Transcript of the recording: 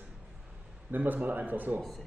Nennen wir es mal einfach so.